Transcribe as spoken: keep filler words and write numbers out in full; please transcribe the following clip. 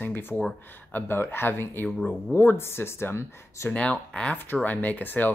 Before about having a reward system. So now after I make a sale,